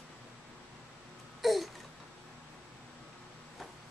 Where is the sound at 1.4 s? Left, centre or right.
Centre.